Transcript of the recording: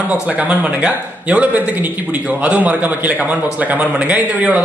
பாக்ஸ்ல கமெண்ட் பண்ணுங்க. எவ்வளவு பேத்துக்கு நிக்கி பிடிக்கும் அதுவும் மறக்காம கீழே கமெண்ட் பாக்ஸ்ல கமெண்ட் பண்ணுங்க. இந்த வீடியோல.